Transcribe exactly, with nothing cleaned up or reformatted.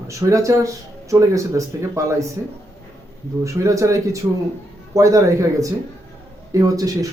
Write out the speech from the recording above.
স্বৈরাচার চলে গেছে দেশ থেকে, পালাইছে, তো স্বৈরাচারে কিছু পয়দা রেখে গেছে। এ হচ্ছে সেই।